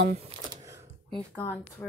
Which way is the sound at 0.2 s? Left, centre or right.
Centre.